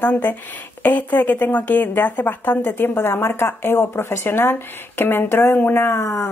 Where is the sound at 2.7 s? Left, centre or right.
Left.